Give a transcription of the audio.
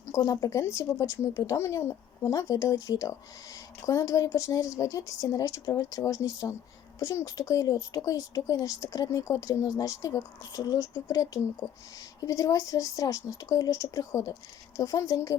Коли вона прокинеться і побачить моє повідомлення, вона видалить відео. Коли на дворі починає розвиднюватися, я нарешті провалю тривожний сон. Потім стукає льод, стукає, стукає наш секретний код, рівнозначний виклику служби порятунку. І підриваюся страшно, стукає льод, що приходив. Телефон дзенькає.